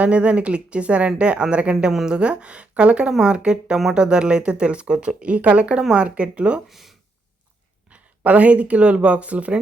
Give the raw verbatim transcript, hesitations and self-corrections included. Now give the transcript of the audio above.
అనేదాన్ని క్లిక్ చేశారంటే అందరికంటే ముందుగా కలకడ మార్కెట్ టమోటా ధరలు అయితే తెలుసుకోవచ్చు. ఈ కలకడ మార్కెట్లో పదహైదు కిలోల బాక్సులు ఫ్రెండ్స్.